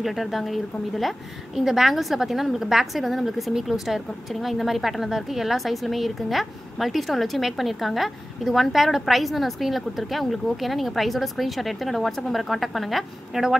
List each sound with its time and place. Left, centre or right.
0.0 s a woman's voice: centre